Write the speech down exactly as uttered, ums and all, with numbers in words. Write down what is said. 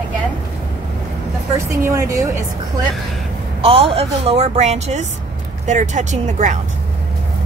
Again, the first thing you want to do is clip all of the lower branches that are touching the ground.